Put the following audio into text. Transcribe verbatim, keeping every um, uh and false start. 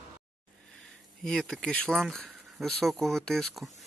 Є такий шланг високого тиску.